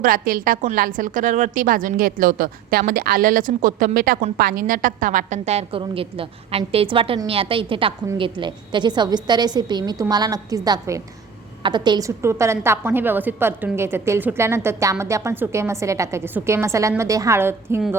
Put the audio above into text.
तेल टाकून लालसर कलरवरती भाजून घेतलं होतं. त्यामध्ये आलं, लसूण, कोथिंबीर टाकून पाणी न टाकता वाटण तयार करून घेतलं आणि तेच वाटण मी आता इथे टाकून घेतलं आहे. त्याची सविस्तर रेसिपी मी तुम्हाला नक्कीच दाखवेल. आता तेल सुटूपर्यंत आपण हे व्यवस्थित परतून घ्यायचं. तेल सुटल्यानंतर त्यामध्ये आपण सुके मसाले टाकायचे. सुके मसाल्यांमध्ये हळद, हिंग.